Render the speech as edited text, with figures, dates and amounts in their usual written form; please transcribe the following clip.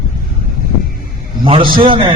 મળશે અને.